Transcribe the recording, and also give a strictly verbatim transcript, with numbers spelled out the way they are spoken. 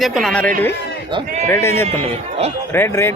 చెప్తున్నా రేటు ఇవి? రేట్ ఏం చెప్తుండవి? Rate rate.